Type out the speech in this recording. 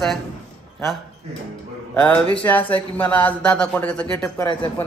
हा? विषय असा आहे की मला आज दादा कोंडकेचा गेटअप करायचा आहे, पण.